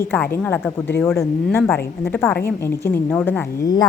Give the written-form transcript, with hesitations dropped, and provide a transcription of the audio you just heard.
ഈ കാര്യങ്ങളൊക്കെ കുതിരയോടൊന്നും പറയും. എന്നിട്ട് പറയും, എനിക്ക് നിന്നോട് നല്ല